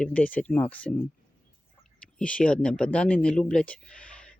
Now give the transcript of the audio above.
10 максимум. І ще одне: бадани не люблять.